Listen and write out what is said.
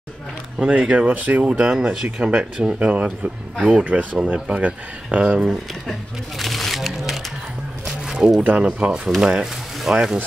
Well, there you go, Rossi, all done. Actually come back to... Oh, I haven't put your dress on there, bugger. All done apart from that. I haven't.